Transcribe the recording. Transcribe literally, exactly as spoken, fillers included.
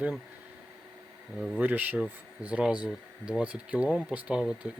Вирішив зразу двадцять кілоом поставити.